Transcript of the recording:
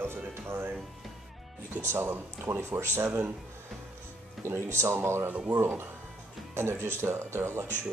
At a time. You can sell them 24/7. You know, you can sell them all around the world, and they're just they're a luxury.